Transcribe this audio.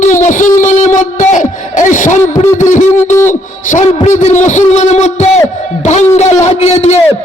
মুসলমানের মধ্যে, এই সম্প্রীতির হিন্দু সম্প্রীতির মুসলমানের মধ্যে দাঙ্গা লাগিয়ে দিয়ে।